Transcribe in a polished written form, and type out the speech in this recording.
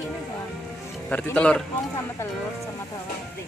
Berarti telur. Tepung sama telur sama bawang putih.